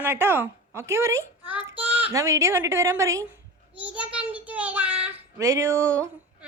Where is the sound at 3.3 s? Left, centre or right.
Centre.